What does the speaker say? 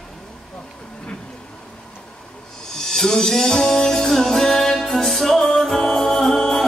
तुझे देख देख सोना।